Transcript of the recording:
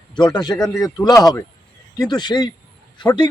জলটা সেখান থেকে তোলা হবে, কিন্তু সেই সঠিক।